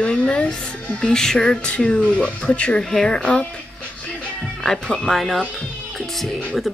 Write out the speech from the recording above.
Doing this, be sure to put your hair up. I put mine up, you could see, with a